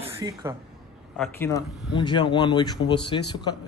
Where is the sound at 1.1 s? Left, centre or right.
Centre.